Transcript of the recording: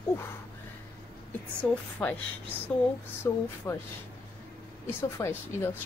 Ooh, it's so fresh, so fresh. It's so fresh, you know.